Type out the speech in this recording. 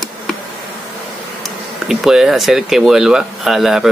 Y puedes hacer que vuelva a la